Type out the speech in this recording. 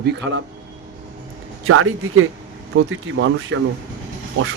খুবই খারাপ। চারিদিকে প্রতিটি মানুষ যেন।